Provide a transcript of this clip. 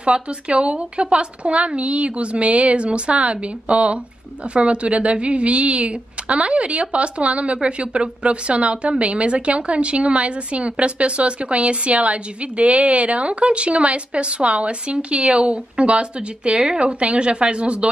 Fotos que eu posto com amigos mesmo, sabe? Ó, a formatura da Vivi. A maioria eu posto lá no meu perfil profissional também, mas aqui é um cantinho mais, assim, pras pessoas que eu conhecia lá de Videira, um cantinho mais pessoal, assim, que eu gosto de ter. Eu tenho já faz uns